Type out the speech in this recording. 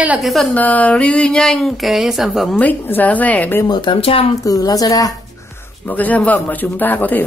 Đây là cái phần review nhanh cái sản phẩm mic giá rẻ BM800 từ Lazada. Một cái sản phẩm mà chúng ta có thể